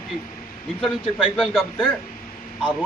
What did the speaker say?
ఇంట్లో నుంచి pipe line కాకపోతే ఆ రోడ్.